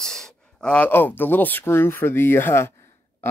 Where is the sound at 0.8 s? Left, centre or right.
Left.